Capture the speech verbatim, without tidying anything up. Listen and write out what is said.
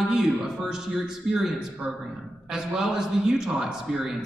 U, a first-year experience program, as well as the Utah Experience.